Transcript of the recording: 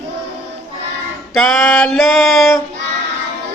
Kalo.